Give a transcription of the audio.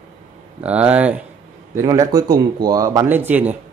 Đấy, đến con led cuối cùng của bắn lên trên này.